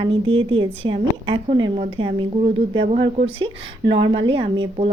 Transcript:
পানি দিয়ে দিয়েছি আমি। এখন এর মধ্যে আমি গুঁড়ো দুধ ব্যবহার করছি। নর্মালি আমি পোলাও।